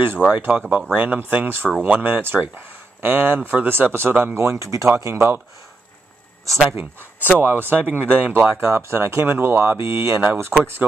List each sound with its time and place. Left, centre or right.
0.3 s speech: right
6.7 s speech: right